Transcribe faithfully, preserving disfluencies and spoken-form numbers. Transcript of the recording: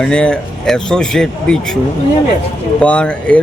અને એસોસિએટ બી છું, પણ એ.